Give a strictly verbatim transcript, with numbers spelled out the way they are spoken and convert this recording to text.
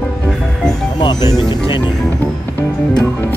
Come on, baby, continue.